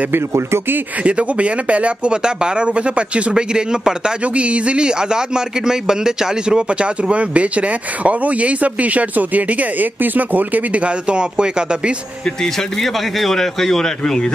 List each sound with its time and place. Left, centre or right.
0.1 s speech: right
1.0 s speech: right
12.8 s a man's voice: centre